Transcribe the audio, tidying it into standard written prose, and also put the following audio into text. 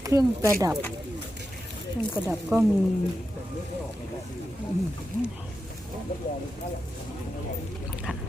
เครื่องประดับ เครื่องประดับก็มี ค่ะ